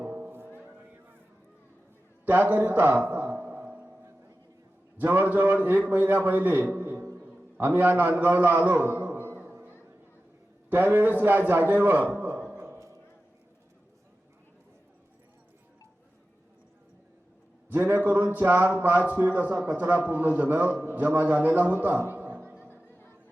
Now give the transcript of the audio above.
त्याकरिता जवळजवळ एक महिन्या पहिले आम्ही या नांदगावला आलो. त्यावेळेस या जागेवर जेणेकरून 4-5 फीट असा कचरा पूर्ण जमा झालेला होता.